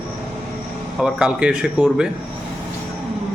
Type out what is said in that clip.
আবার কালকে এসে করবে।